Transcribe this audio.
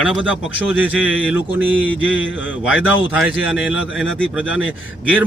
ઘણા બધા પક્ષો જે છે એ લોકોની જે વાયદાઓ થાય છે અને એનાથી પ્રજાને ગેર.